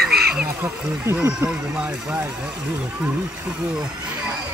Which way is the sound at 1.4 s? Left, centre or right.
Centre.